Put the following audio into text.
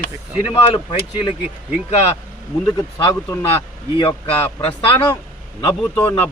సినిమాలు పైచీలకి ఇంకా ముందుకు సాగుతున్న ఈ యొక్క ప్రస్థానం నభూతో.